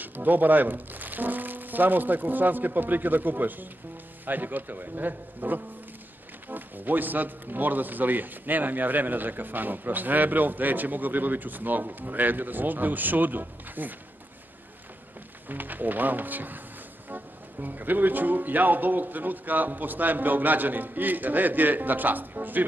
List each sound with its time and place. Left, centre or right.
0.0 s a man's voice: right
15.4 s a man's voice: right